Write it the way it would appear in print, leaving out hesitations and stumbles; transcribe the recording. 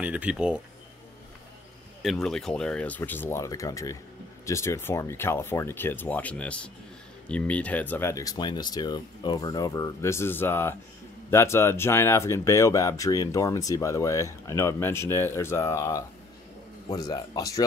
To people in really cold areas, which is a lot of the country. Just to inform you California kids watching this, you meatheads, I've had to explain this to over and over. This is, that's a giant African baobab tree in dormancy, by the way. I know I've mentioned it. There's a, what is that?